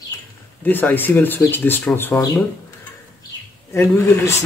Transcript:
This IC will switch this transformer and we will receive.